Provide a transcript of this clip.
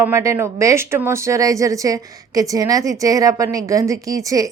માટેનું best moisturiser છે કે જેનાથી ચહેરા પરની ગંદકી છે.